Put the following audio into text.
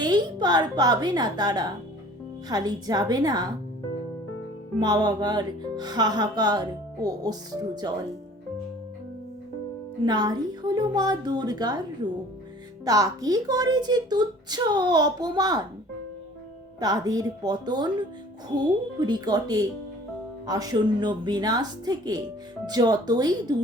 এই পার পাবে না তারা, খালি যাবে না মা বাবার হাহাকার ও অশ্রু জল। নারী হলো মা দুর্গার রূপ, তাকে করে যে তুচ্ছ অপমান, তাদের পতন খুব নিকটে। আসন্ন বিনাশ থেকে যতই।